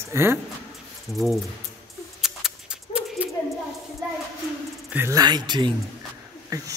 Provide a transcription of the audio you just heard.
Eh? Whoa. Look, even that lighting. The lighting.